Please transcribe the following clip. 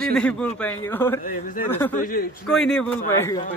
नहीं भूल पाएंगे और कोई नहीं भूल पाएगा।